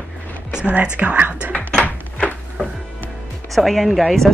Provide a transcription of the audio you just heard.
So, let's go out. So, ayan guys. So,